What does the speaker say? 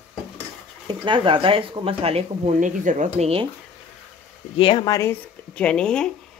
इतना ज़्यादा इसको मसाले को भूनने की ज़रूरत नहीं है। ये हमारे चने हैं।